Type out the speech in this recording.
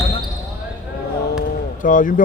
자, 윤병.